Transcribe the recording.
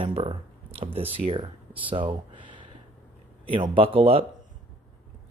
Of this year. So, buckle up.